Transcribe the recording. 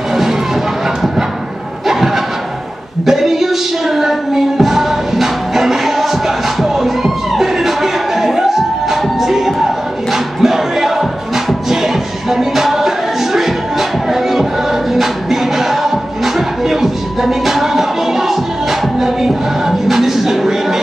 Baby, you should let me love you. Scott Storch did it again, baby. Mario, yeah. Let me love you. Let me love you. Trap music. Let me love you. Let me love you. This is the remix.